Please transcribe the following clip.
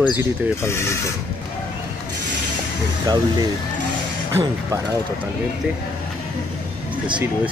De City TV para el mundo. El cable parado totalmente. El silo de.